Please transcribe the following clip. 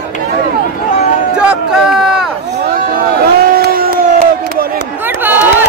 चौका। Good bowling. Good ball.